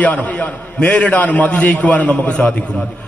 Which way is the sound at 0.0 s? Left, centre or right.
Left.